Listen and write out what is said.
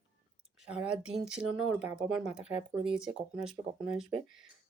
সারাদিন ছিল না, ওর বাবা মার মাথা খারাপ করে দিয়েছে, কখন আসবে কখন আসবে।